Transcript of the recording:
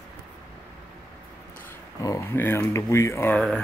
Oh, and we are